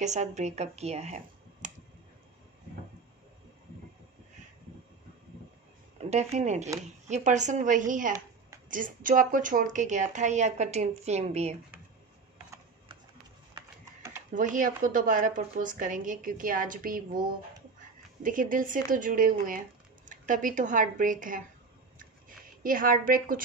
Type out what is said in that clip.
के साथ ब्रेकअप किया है। डेफिनेटली ये पर्सन वही है जो आपको छोड़ के गया था। ये आपका ट्विन फ्लेम भी है, वही आपको दोबारा प्रपोज करेंगे, क्योंकि आज भी वो देखिए दिल से तो जुड़े हुए हैं, तभी तो हार्ट ब्रेक है। ये हार्ट ब्रेक कुछ।